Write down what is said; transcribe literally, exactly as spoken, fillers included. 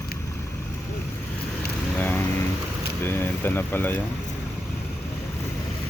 Yang binenta na pala yan.